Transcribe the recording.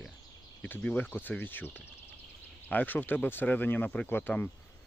І тобі легко це відчути. А якщо в тебе всередині, наприклад, там.